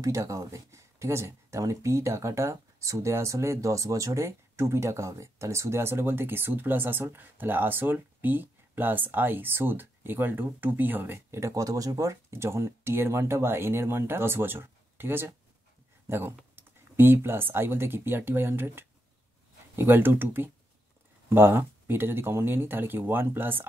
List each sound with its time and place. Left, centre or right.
0.0 s speech: right